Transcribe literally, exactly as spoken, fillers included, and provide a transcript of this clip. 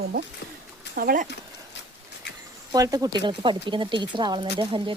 പോകുമ്പോൾ അവളെ പോലത്തെ കുട്ടികൾക്ക് പഠിപ്പിക്കുന്ന ടീച്ചറാവണം എന്റെ വലിയൊരു.